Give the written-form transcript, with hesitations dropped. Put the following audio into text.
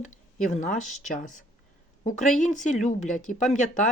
І в наш час. Українці люблять і пам'ятають.